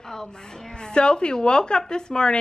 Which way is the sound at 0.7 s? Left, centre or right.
Left.